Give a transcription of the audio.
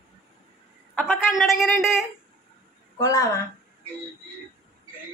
അപ്പൊ കണ്ണട എങ്ങനെയുണ്ട്? കൊള്ളാമാ?